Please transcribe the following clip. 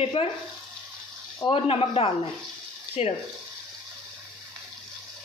Paper और नमक डालना है सिर्फ।